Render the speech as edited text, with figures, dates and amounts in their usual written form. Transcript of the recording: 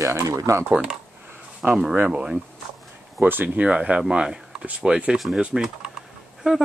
Yeah, anyway, not important. I'm rambling. Of course, in here I have my display case, and here's me.